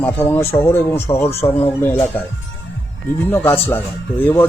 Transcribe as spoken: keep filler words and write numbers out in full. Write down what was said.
মাথাভাঙা শহর এবং শহর সংলগ্ন এলাকায় বিভিন্ন গাছ লাগা। তো এবছর।